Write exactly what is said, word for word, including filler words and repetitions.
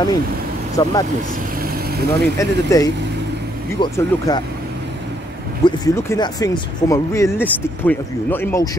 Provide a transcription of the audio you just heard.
I mean? It's a madness. You know what I mean? End of the day, you got to look at, if you're looking at things from a realistic point of view, not emotional.